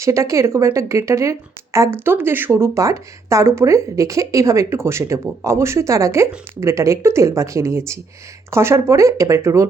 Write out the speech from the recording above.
সেটাকে এরকম একটা গ্রেটারের একদম যে সরু পাট তার উপরে রেখে এইভাবে একটু ঘষে নেবো। অবশ্যই তার আগে গ্রেটারে একটু তেল মাখিয়ে নিয়েছি। ঘষার পরে এবার একটু রোল।